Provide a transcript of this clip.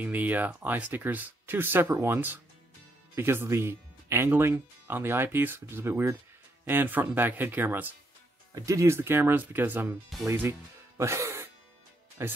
The eye stickers, two separate ones, because of the angling on the eyepiece, which is a bit weird, and front and back head cameras. I did use the cameras because I'm lazy, but I